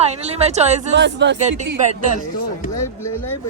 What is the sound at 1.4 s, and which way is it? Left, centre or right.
Speech, right.